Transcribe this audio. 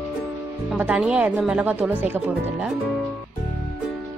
நம்ம தனியாக எந்த மிளகாத்தூளும் சேர்க்க போகிறதில்ல.